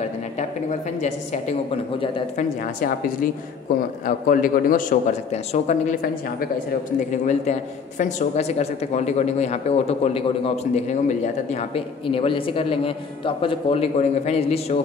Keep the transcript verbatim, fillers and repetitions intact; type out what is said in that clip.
कर देना है। टैप करने के बाद फ्रेंड्स जैसे सेटिंग ओपन हो जाता है तो फ्रेंड्स यहाँ से आप easily call recording को शो कर सकते हैं। शो करने के लिए फ्रेंड्स यहाँ पे कई सारे ऑप्शन देखने को मिलते हैं। फ्रेंड्स शो कैसे कर सकते हैं कॉल रिकॉर्डिंग को, यहाँ पे auto call recording का ऑप्शन देखने को मिल जाता है। तो यहाँ पे इनेबल जैसे कर लेंगे तो आपका जो कॉल रिकॉर्डिंग है friend easily show.